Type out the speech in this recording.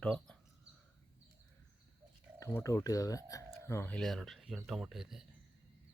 Tomato ಹುಟ್ಟಿದ್ದಾವೆ. ಹಾಂ, ಇಲ್ಲೇ ನೋಡಿರಿ, ಒಂದು ಟೊಮೊಟೊ ಇದೆ.